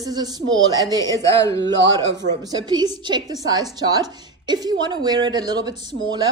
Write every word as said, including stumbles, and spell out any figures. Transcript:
This is a small and there is a lot of room. So please check the size chart. If you want to wear it a little bit smaller.